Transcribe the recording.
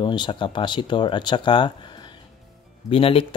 Doon sa capacitor at saka binalik.